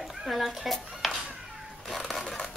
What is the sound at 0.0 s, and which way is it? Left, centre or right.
A child's voice, centre.